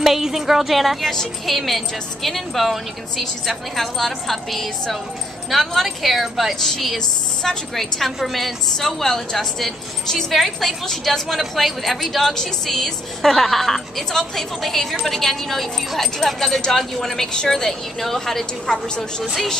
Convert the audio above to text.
Amazing girl, Jana. Yeah, she came in just skin and bone. You can see she's definitely had a lot of puppies, so not a lot of care, but she is such a great temperament, so well adjusted. She's very playful. She does want to play with every dog she sees. It's all playful behavior, but again, you know, if you do have another dog, you want to make sure that you know how to do proper socialization.